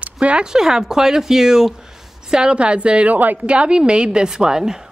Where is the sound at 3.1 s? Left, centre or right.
Right.